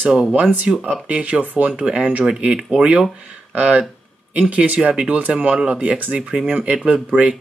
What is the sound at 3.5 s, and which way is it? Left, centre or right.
Speech, right.